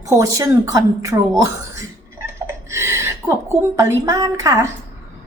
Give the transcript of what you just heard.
Portion control ควบคุมปริมาณค่ะ